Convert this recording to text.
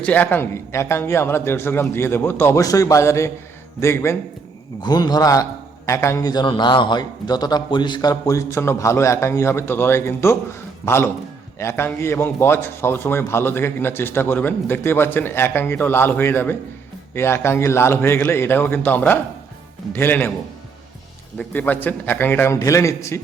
হচ্ছে একাঙ্গি, একাঙ্গি আমরা 150 গ্রাম দিয়ে দেবো। তো অবশ্যই বাজারে দেখবেন ঘুণ ধরা একাঙ্গি যেন না হয়, যতটা পরিষ্কার পরিচ্ছন্ন ভালো একাঙ্গি হবে ততটাই কিন্তু ভালো। একাঙ্গি এবং বচ সবসময় ভালো দেখে কেনার চেষ্টা করবেন। দেখতেই পাচ্ছেন একাঙ্গিটাও লাল হয়ে যাবে। এই একাঙ্গি লাল হয়ে গেলে এটাও কিন্তু আমরা ঢেলে নেব। দেখতেই পাচ্ছেন একাঙ্গিটা আমি ঢেলে নিচ্ছি।